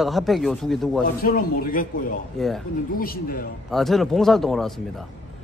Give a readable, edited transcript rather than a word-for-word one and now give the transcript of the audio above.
핫팩 요 두 개 들고 가시면. 저는 모르겠고요. 예. 근데 누구신데요? 아, 저는 봉사활동으로 왔습니다.